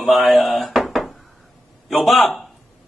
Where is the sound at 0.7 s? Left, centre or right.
Centre.